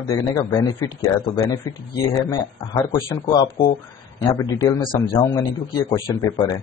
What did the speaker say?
देखने का बेनिफिट क्या है? तो बेनिफिट ये है, मैं हर क्वेश्चन को आपको यहाँ पे डिटेल में समझाऊंगा नहीं क्योंकि ये क्वेश्चन पेपर है।